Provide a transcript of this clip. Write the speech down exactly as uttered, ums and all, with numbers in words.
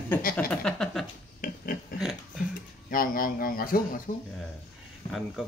Ngon ngon ngon, ngồi xuống ngồi xuống. À, anh có.